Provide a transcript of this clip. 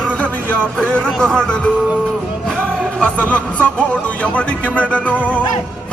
ఆ పేరుకు హడలు, అసలొచ్చబోడు ఎవడికి మెడలు.